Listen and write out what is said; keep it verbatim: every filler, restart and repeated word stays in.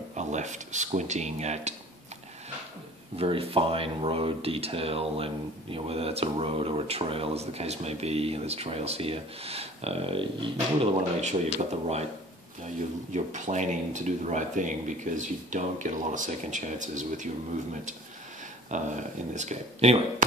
are left squinting at very fine road detail, and you know, whether that's a road or a trail, as the case may be, and there's trails here. Uh, you really want to make sure you've got the right, you know, you're, you're planning to do the right thing, because you don't get a lot of second chances with your movement uh, in this game. Anyway.